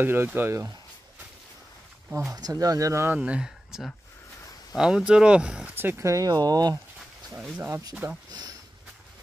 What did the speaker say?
이럴까요? 아, 천장 안 열어놨네. 자, 아무쪼록 체크해요. 자, 이상 합시다.